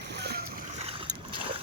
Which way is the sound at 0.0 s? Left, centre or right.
Right.